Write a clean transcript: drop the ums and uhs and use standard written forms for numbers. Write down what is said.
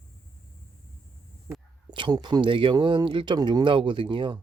정품 내경은 1.6 나오거든요.